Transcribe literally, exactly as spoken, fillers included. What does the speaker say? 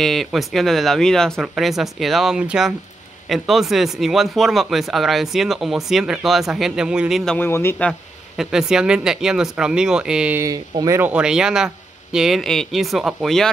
Eh, cuestiones de la vida, sorpresas que daba mucha. Entonces, de igual forma, pues agradeciendo como siempre a toda esa gente muy linda, muy bonita, especialmente aquí a nuestro amigo eh, Homero Orellana, que él eh, quiso apoyar.